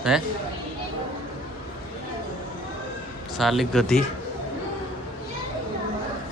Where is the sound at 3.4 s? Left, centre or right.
Centre.